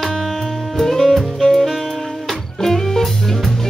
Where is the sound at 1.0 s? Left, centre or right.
Centre.